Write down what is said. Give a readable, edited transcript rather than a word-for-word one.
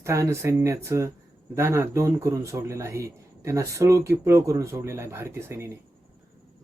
पाकिस्तान सैन्याचं दाना दोन करून सोडलेलं आहे. त्यांना सळो की पळो करून सोडलेलं आहे भारतीय सैन्याने.